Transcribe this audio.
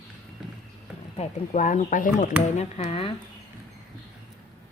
ใส่แตงกวาลงไปให้หมดเลยนะคะ